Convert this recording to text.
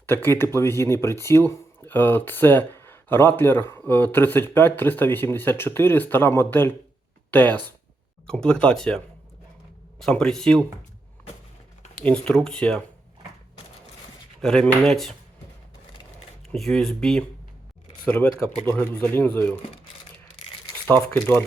Такий тепловізійний приціл. Це Rattler 35 384, стара модель ТС. Комплектація. Сам приціл, інструкція, ремінець, USB, серветка по догляду за лінзою, вставки до.